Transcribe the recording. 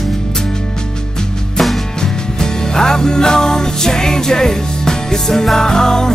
I've known the changes, yes, I know.